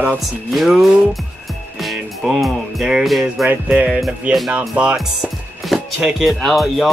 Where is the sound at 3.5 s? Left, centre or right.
Right.